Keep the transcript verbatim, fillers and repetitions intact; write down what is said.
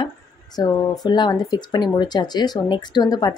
So ஃபுல்லாக வந்து fix பண்ணி முடிச்சாச்சு. ஸோ நெக்ஸ்ட் வந்து பார்த்தி.